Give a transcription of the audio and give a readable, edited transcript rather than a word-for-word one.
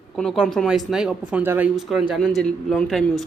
কোনো কম্প্রোমাইজ নাই। Oppo phone যারা ইউজ করেন জানেন যে long time use.